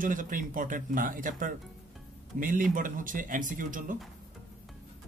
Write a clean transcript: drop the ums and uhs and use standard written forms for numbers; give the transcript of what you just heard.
জন্য chapter important না, এই chapter mainly important হচ্ছে এমসিকিউর জন্য।